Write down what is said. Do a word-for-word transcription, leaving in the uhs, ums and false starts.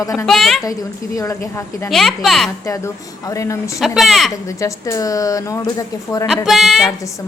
ಆಗ ನಂಗೆ ಗೊತ್ತಾಯ್ತು ಇವನು ಕಿವಿಯೊಳಗೆ ಹಾಕಿದ್ದಾನೆ ಅಂತೇಳಿ. ಮತ್ತೆ ಅದು ಅವರೇನೋ ಮಿಷಿನ್ ಎಲ್ಲ ಹಾಕಿ ತೆಗೆದು ಜಸ್ಟ್ ನೋಡುವುದಕ್ಕೆ four hundred charges.